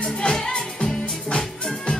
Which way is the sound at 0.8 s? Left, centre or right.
Left.